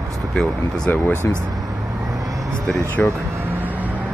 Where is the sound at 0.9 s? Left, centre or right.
Left.